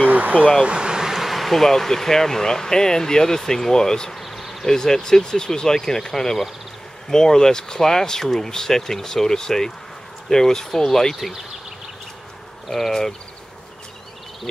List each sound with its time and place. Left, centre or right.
0.1 s vehicle: right
0.7 s bee: right
1.1 s speech: centre
4.1 s insect: centre
4.6 s speech: centre
12.6 s speech: centre